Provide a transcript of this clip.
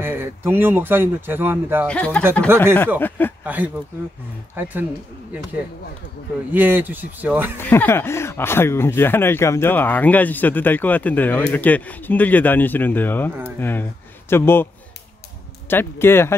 예, 동료 목사님들 죄송합니다. 저 혼자 돌아다녀서. 아이고, 하여튼 이렇게 이해해 주십시오. 아이고, 미안할 감정 안 가지셔도 될 것 같은데요. 네. 이렇게 힘들게 다니시는데요. 네. 저 뭐 짧게 한.